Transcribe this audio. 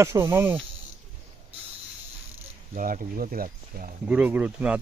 আসো মামু। দাঁড়া, একটু ঘুরোতে লাগছে। ঘুরো ঘুরো তুমি।